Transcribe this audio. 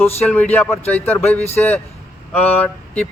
Social media પર ચૈતરભાઈ વિશે.